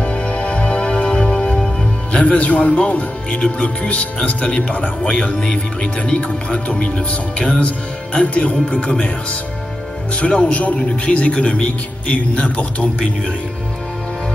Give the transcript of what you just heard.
L'invasion allemande et le blocus installé par la Royal Navy britannique au printemps 1915 interrompent le commerce. Cela engendre une crise économique et une importante pénurie.